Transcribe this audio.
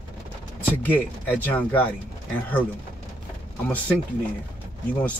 to get at John Gotti and hurt him. I'm gonna sink you there. You're gonna